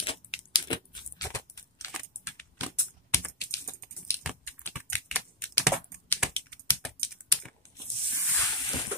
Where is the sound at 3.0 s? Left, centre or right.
Centre.